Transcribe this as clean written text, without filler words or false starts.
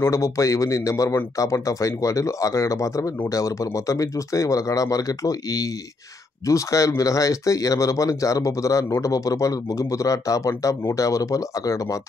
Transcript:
130 ఇవన్నీ number 1 top and top fine క్వాలిటీలు అక్కడ మాత్రమే 150 రూపాయలు. మొత్తం మీద చూస్తే ఇవాళ కడా మార్కెట్లో ఈ జ్యూస్ కాయలు మినహాయిస్తే 80 రూపాయల నుంచి ఆరంభపు ధర, 130 రూపాయలు ముగింపు ధర, top and top 150 రూపాయలు అక్కడ మాత్రమే.